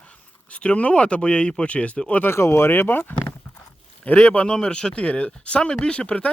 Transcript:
Стрьомнувата, бо я її почистив. Отака риба. Риба номер 4. Саме більше претензій.